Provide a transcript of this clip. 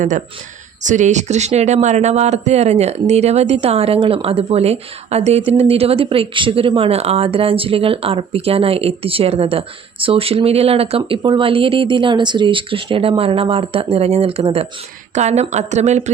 സുരേഷ് കൃഷ്ണയുടെ മരണവാർത്തയറിഞ്ഞ് നിരവധി താരങ്ങളും അതുപോലെ അദ്ദേഹത്തിന്റെ നിരവധി പ്രേക്ഷകരുമാണ് ആദരാഞ്ജലികൾ അർപ്പിക്കാനായി എത്തിച്ചേർന്നത്. സോഷ്യൽ മീഡിയയിലടക്കം ഇപ്പോൾ വലിയ രീതിയിലാണ് സുരേഷ് കൃഷ്ണയുടെ മരണവാർത്ത നിറഞ്ഞു നിൽക്കുന്നത്. കാരണം അത്രമേൽ.